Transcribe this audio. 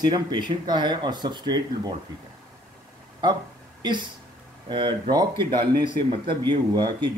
Serum patient का है और सबस्ट्रेट लेबोरेटरी का। अब इस ड्रॉप के डालने से मतलब ये हुआ कि।